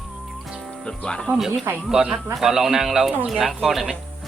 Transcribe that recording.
รสหวาน ก็มีไข่ ก่อนลองนั่งเราล้างคอหน่อยไหม